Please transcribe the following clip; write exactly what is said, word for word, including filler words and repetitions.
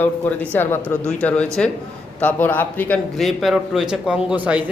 Out করে দিছে, আর মাত্র দুইটা রয়েছে। তারপর African grey parrot রয়েছে কঙ্গো সাইজে।